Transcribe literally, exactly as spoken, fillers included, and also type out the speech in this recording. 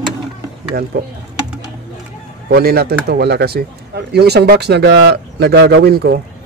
Yan po. Kunin natin to, wala kasi. Yung isang box na ga, nagagawin ko,